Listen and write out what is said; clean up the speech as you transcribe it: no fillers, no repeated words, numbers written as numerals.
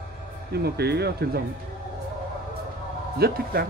Nhưng mà cái thuyền rồng rất thích dáng.